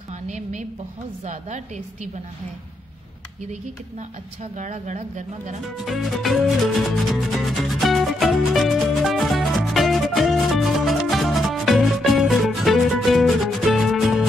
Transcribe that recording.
खाने में बहुत ज़्यादा टेस्टी बना है। ये देखिए कितना अच्छा गाढ़ा गाढ़ा गर्मा गर्म।